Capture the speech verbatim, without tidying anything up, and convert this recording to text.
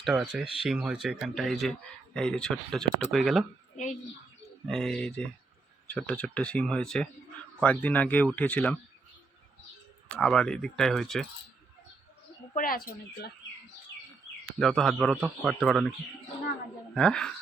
আছে, শিম হয়েছে এখানটা। এই যে এই যে ছোট্ট ছোট্ট কই গেল, এই যে। এই যে ছোট্ট ছোট্ট শিম হয়েছে। কয়েকদিন আগে উঠেছিলাম, আবার এদিকটায় হয়েছে। উপরে আছে অনেকগুলা। যাও তো, হাত বাড়ো তো, পারতে পারো নাকি? না না, যাবে না। হ্যাঁ।